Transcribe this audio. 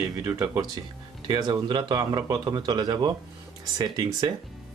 এই ভিডিওটা করছি। ঠিক আছে বন্ধুরা, তো আমরা প্রথমে চলে যাব সেটিংসে।